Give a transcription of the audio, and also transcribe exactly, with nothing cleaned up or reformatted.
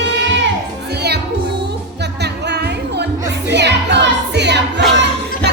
เสียบหูก็ตั้งหลายหนก็เสียบหล่นเสียบหล่น